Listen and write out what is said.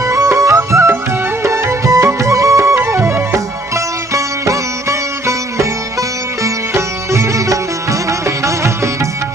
(no speech)